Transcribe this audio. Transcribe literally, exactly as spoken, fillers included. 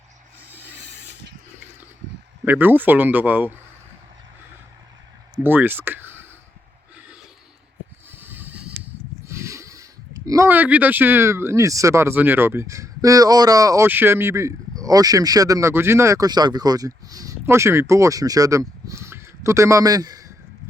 Jakby U F O lądowało. Błysk. No, jak widać, nic se bardzo nie robi. Ora osiem i osiem, siedem na godzinę, jakoś tak wychodzi. osiem i pół, osiem, siedem. Tutaj mamy